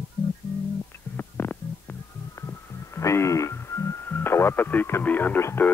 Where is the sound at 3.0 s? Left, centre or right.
Left.